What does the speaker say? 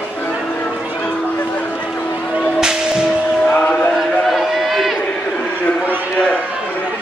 Ja, we zijn hier wel op die te verdienen voor die.